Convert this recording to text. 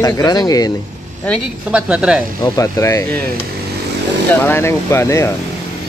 Tak kira nang kene. Ini iki tempat baterai. Oh, baterai. Nggih. Malah nang bane ya.